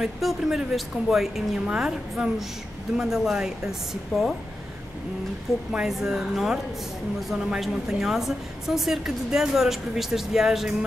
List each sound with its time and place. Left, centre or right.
0.0 s a woman's voice: centre
5.7 s a woman's voice: centre